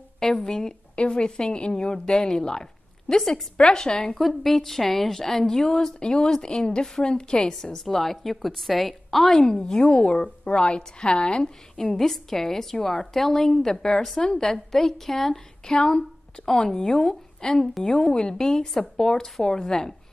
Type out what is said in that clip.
everything in your daily life. This expression could be changed and used in different cases. Like you could say, I'm your right hand. In this case, you are telling the person that they can count on you and you will be support for them.